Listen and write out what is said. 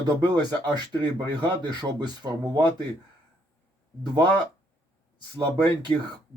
Знадобилося аж три бригади, щоб сформувати два слабеньких.